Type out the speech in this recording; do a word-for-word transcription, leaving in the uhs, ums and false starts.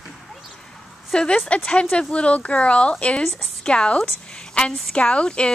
So this attentive little girl is Scout, and Scout is